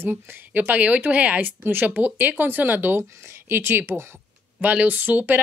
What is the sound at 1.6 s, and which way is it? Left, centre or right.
Speech, right.